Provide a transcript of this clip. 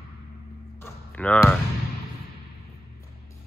Noin.